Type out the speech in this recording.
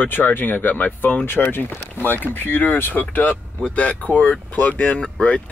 Charging, I've got my phone charging. My computer is hooked up with that cord plugged in right